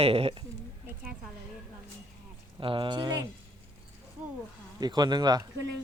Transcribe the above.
เด็กชายสรวิทย์บำรุงแพทย์ เออ ชื่อเล่น ฟู่ค่ะ อีกคนนึงล่ะ อีกคนหนึ่ง